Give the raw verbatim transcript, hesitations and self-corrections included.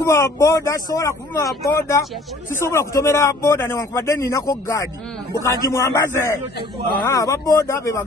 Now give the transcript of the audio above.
Boda sobola kuvuma boda, sisobola kutomera boda newankubadde ninako gaadi mbukanji mwambaze. Aba boda be.